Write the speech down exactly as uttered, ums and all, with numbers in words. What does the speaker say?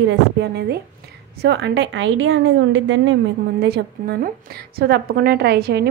ఈ రెసిపీ అనేది. సో అంటే ఐడియా అనేది ఉండిద్దని నేను మీకు ముందే చెప్తున్నాను. సో తప్పకుండా ట్రై చేయండి.